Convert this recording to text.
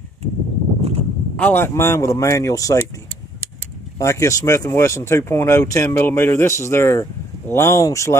I like mine with a manual safety. Like this Smith & Wesson 2.0 10mm. This is their long slide.